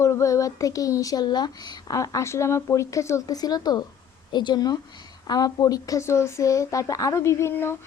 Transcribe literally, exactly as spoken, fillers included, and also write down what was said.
করবো এবার থেকে ইনশাল্লাহ। আসলে আমার পরীক্ষা চলতেছিল তো, এই জন্য আমার পরীক্ষা চলছে, তারপর আরও বিভিন্ন।